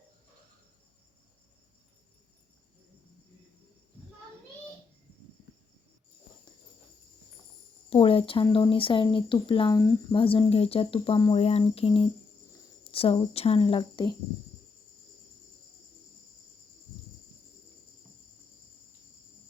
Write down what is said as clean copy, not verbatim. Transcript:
पोळ्या छान दोन्ही साईडनी तूप लावून भाजून घ्यायच्या. तुपामुळे आणखीन चव छान लागते.